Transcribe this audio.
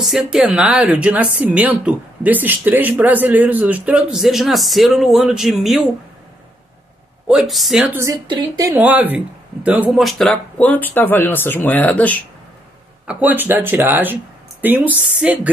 Centenário de nascimento desses três brasileiros. Todos eles nasceram no ano de 1839. Então eu vou mostrar quanto está valendo essas moedas, a quantidade de tiragem. Tem um segredo.